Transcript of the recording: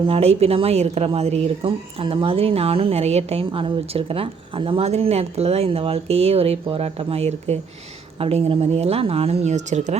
நடைப்பிணமாக இருக்கிற மாதிரி இருக்கும். அந்த மாதிரி நானும் நிறைய டைம் அனுபவிச்சிருக்கிறேன். அந்த மாதிரி நேரத்தில் தான் இந்த வாழ்க்கையே ஒரே போராட்டமாக இருக்குது அப்படிங்கிற மாதிரியெல்லாம் நானும் யோசிச்சிருக்கிறேன்.